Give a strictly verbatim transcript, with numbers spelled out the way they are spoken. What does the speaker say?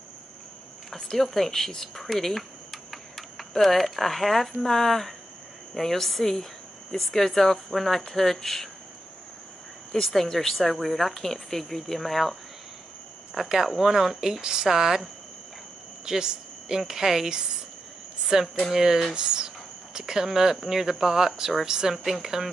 I still think she's pretty, but I have my, now you'll see this goes off when I touch. These things are so weird, I can't figure them out. I've got one on each side just in case something is to come up near the box or if something comes